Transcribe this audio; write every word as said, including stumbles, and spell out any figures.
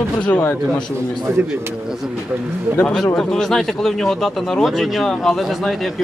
Ви проживаєте в нашому місті? Де проживаєте? А ви, тобто ви знаєте, коли в нього дата народження, але не знаєте, як.